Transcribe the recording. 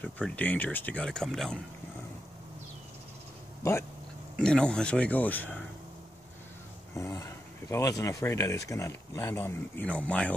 They're pretty dangerous. They got to come down. But, you know, that's the way it goes. If I wasn't afraid that it's going to land on, you know, my